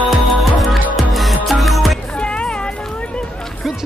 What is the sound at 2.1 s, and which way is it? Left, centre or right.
Music, left.